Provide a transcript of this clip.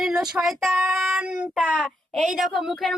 শয়তানটা। এই দেখো মুখের।